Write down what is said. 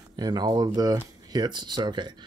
And all of the hits. So, okay.